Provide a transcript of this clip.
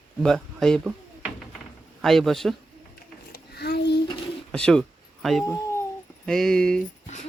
Hi చెప్పు, hi చెప్పు Ashu. Ashu hi చెప్పు. హే.